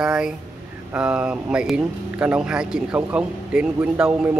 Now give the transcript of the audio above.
Cài máy in Canon 2900 trên Windows 11.